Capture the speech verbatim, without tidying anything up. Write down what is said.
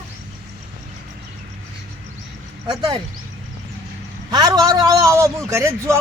અત્યારે? સારું સારું, આવો આવો, હું ઘરે જ છું.